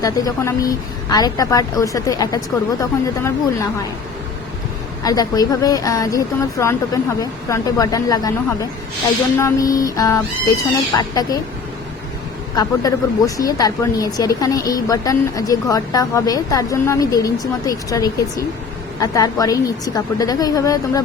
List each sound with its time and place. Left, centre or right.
0.0 s speech: centre
5.0 s speech: centre
9.4 s speech: centre
12.5 s speech: centre